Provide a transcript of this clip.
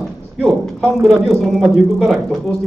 要はハンムラビをそのままデュークカラーに塗装して。